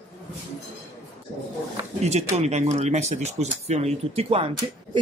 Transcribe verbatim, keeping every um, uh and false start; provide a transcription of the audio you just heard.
I gettoni vengono rimessi a disposizione di tutti quanti.